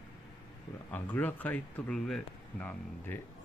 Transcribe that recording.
これあぐらかいとる上なんで。